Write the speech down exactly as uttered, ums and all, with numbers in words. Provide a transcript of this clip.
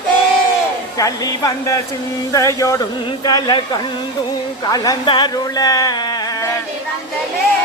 களி வந்த சிந்தையோடும் கல கண்டும் கலந்தருள.